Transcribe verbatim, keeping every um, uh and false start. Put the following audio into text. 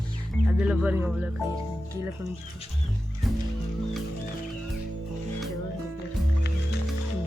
அதில் பாருங்க அவ்வளோ காய் இருக்கு. கீழே கொஞ்சம்.